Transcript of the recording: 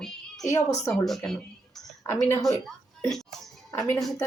এই অবস্থা হলো কেন? আমি না হয় তার।